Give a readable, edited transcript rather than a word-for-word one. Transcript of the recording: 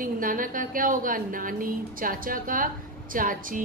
नाना का क्या होगा? नानी। चाचा का चाची।